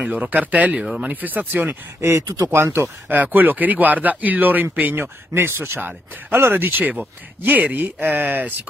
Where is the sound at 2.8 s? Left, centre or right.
Right.